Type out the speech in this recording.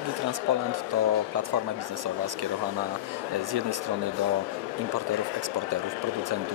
Transpoland to platforma biznesowa skierowana z jednej strony do importerów, eksporterów, producentów.